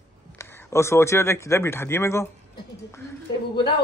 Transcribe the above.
और सोच रहे थे किधर बिठा दिए मेरे को।